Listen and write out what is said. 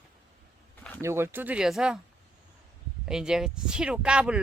요걸 두드려서 이제 치로 까불.